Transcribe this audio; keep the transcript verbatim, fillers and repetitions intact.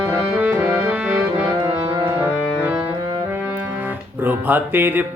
প্রভাতের।